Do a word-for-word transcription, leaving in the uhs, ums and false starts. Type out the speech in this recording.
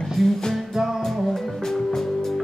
You've been gone.